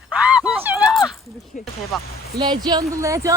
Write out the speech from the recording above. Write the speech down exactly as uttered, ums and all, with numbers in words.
아, 대박. Legend, legend.